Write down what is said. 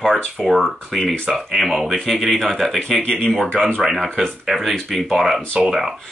Parts for cleaning stuff, ammo. They can't get anything like that. They can't get any more guns right now because everything's being bought out and sold out.